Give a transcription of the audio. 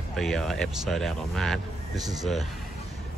The episode out on that. This is a